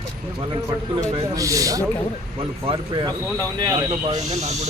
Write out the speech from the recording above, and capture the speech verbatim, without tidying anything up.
వాళ్ళని పట్టుకునే ప్రయత్నం చేసి వాళ్ళు పారిపోయారు. దాంట్లో భాగంగా నాకు కూడా.